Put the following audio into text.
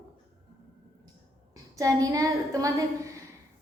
জানি না তোমাদের।